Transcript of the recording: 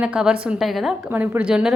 Covers ఉంటాయి కదా, మనం ఇప్పుడు జొన్న.